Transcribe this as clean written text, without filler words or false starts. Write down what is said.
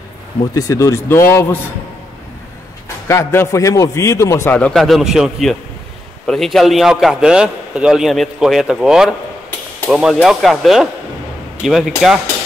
Amortecedores novos. Cardan foi removido, moçada. Olha o cardan no chão aqui, ó. Pra gente alinhar o cardan, fazer o alinhamento correto agora. Vamos alinhar o cardan e vai ficar.